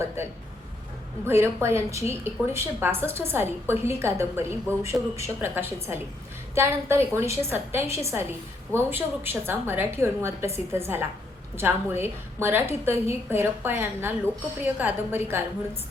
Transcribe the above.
बद्दल. भैरप्पा यांची 1962 साली पहिली कादंबरी वंशवृक्ष प्रकाशित झाली. त्यानंतर 1987 साली वंशवृक्षाचा मराठी अनुवाद प्रसिद्ध झाला, ज्यामुळे मराठीतही भैरप्पा यांना लोकप्रिय कादंबरीकार म्हणून.